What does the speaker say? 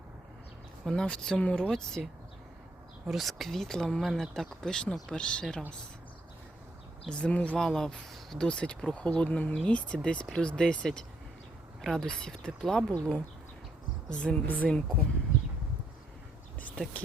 Вона в цьому році розквітла в мене так пишно перший раз. Зимувала в досить прохолодному місці, десь плюс 10 градусів тепла було взимку. Ось такі.